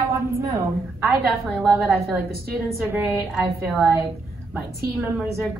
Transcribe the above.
At Watkins Mill? I definitely love it. I feel like the students are great. I feel like my team members are